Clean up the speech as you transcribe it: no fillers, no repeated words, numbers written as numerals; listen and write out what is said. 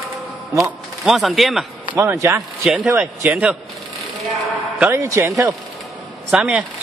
往上点嘛，往上加，箭头哎，箭头，高头有箭头，上面。